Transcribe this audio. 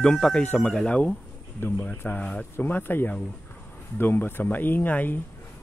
Doon pa kayo sa magalaw? Doon ba sa sumasayaw? Doon ba sa maingay?